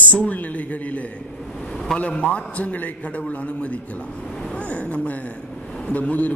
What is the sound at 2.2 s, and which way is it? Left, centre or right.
A man's voice, left.